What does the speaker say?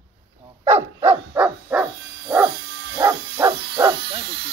Дай.